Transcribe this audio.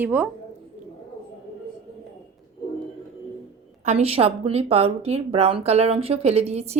নিব। আমি সবগুলি পাউরুটির ব্রাউন কালার অংশ ফেলে দিয়েছি।